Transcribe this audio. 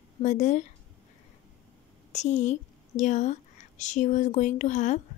Mother थी या she was going to have.